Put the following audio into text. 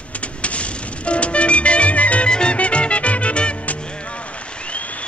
(no speech)